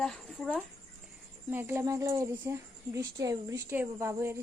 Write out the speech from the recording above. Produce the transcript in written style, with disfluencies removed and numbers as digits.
পুরা মেঘলা মেঘলা হয়ে দিছে, বৃষ্টি আইব বৃষ্টি আইব বাবু।